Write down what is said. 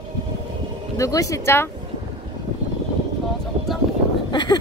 누구시죠? 저 정정이요.